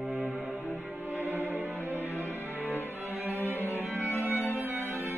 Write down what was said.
(no speech)